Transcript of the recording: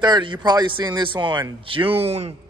30, you probably seen this on June.